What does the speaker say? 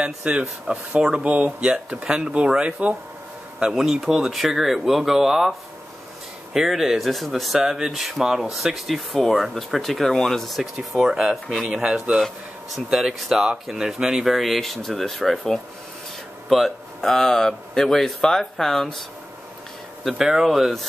Inexpensive, affordable, yet dependable rifle that when you pull the trigger it will go off. Here it is. This is the Savage Model 64. This particular one is a 64F, meaning it has the synthetic stock, and there's many variations of this rifle. But it weighs 5 pounds. The barrel is